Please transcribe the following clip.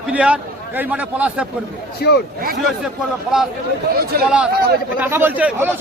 Player এই মাঠে পলাশ save করবে। Sure? Sure save করবে পলাশ, পলাশ। কাকা বলছে।